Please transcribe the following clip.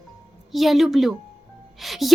Я люблю.